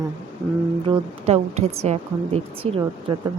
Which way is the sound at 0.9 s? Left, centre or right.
Right.